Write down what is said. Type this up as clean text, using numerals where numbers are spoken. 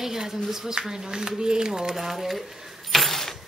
Hey guys, I'm just whispering. Don't need to be anal about it.